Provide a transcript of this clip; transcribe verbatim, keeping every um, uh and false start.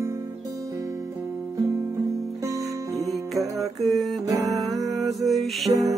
Ikaknazisha.